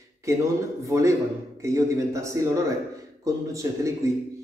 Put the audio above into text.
che non volevano che io diventassi loro re, conduceteli qui.